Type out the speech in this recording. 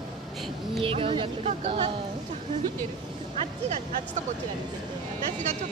いい笑顔が撮れた。似てる。あっちとこっちが似てて、私がちょっ